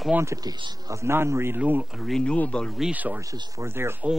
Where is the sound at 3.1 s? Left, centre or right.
Right.